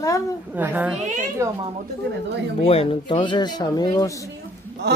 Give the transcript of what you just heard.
Ajá. Dios, mamá, usted tiene sueño. Bueno, entonces, amigos.